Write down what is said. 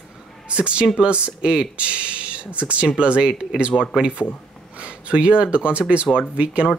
16 plus 8, 16 plus 8, it is what? 24. So here the concept is what? We cannot